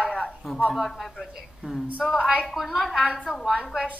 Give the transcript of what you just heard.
Okay. About my project. So I could not answer one question.